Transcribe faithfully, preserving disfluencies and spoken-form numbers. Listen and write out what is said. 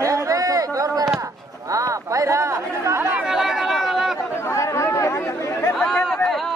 जोर करा। हां पैरा। अलग अलग अलग अलग।